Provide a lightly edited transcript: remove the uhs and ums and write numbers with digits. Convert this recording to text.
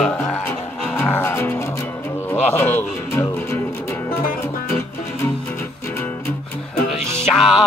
Oh, no.